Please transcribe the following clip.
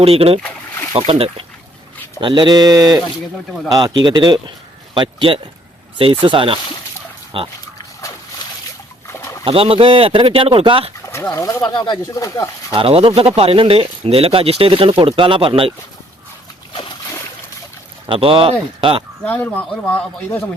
കൂടിയിരിക്കണ് ഒക്കെ ഉണ്ട്. നല്ലൊരു ഹക്കീകത്തിന് പറ്റിയ സൈസ് സാധന. അപ്പൊ നമുക്ക് എത്ര കിട്ടിയാണ് കൊടുക്കാ? 60 ഉറുപ്പൊക്കെ പറയുന്നുണ്ട്. എന്തേലൊക്കെ അഡ്ജസ്റ്റ് ചെയ്തിട്ടാണ് കൊടുക്കാന്നാ പറഞ്ഞത്. അപ്പോ ഞാനൊരു 20 ദിവസം.